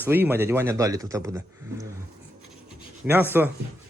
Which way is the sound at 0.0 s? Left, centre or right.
Centre.